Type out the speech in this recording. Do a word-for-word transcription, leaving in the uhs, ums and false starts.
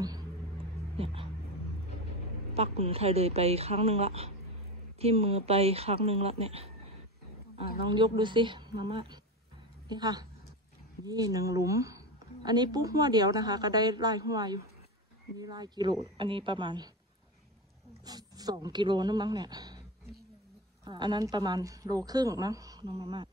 เนี่ย ปักมือไทยเลยไปครั้งหนึ่งละ ที่มือไปครั้งหนึ่งละเนี่ย อ่าลองยกดูสิมาม่า นี่ค่ะ นี่หนึ่งหลุม อันนี้ปุ๊บหัวเดียวนะคะ ก็ได้ลายหัวอยู่ นี่ลายกิโล อันนี้ประมาณ สองกิโลนะมั้งเนี่ย อันนั้นประมาณโลครึ่งมั้งน้องมาม่า